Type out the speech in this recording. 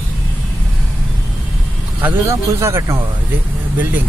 அதுதான் புதுசாக கட்டணும் இது பில்டிங்.